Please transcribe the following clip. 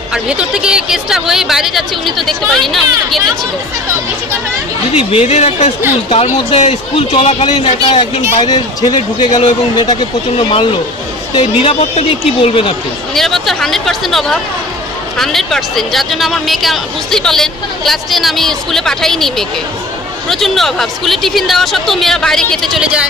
আর ভেতর থেকে কেসটা হয়ে বাইরে যাচ্ছে, উনি তো দেখতে পাইনি না, উনি তো গেটে ছিল। যদি মেয়েদের একটা স্কুল, তার মধ্যে স্কুল চলাকালীন একজন বাইরের ছেলে ঢুকে গেল এবং মেয়েটাকে প্রচণ্ড মারলো, তো এই নিরাপত্তা নিয়ে কি বলবেন আপনি? নিরাপত্তার 100% অভাব, 100%। যার জন্য আমার মেয়েকে বুঝতেই পারলেন, ক্লাস 10 আমি স্কুলে পাঠাইনি মেয়েকে, প্রচণ্ড অভাব। স্কুলে টিফিন দেওয়া সত্ত্বেও মেয়েরা বাইরে খেতে চলে যায়।